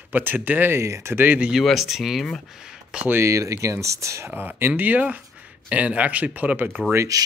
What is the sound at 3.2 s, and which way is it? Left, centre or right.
Speech, right.